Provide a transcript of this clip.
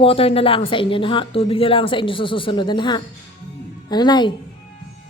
Water na lang sa inyo na ha. Tubig na lang sa inyo sa susunod na ha. Ano, Nay?